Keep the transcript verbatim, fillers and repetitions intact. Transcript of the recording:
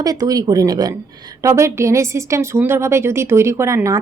তৈরি করে নেবেন। টবের ড্রেনেজ সিস্টেম সুন্দরভাবে যদি তৈরি করা না।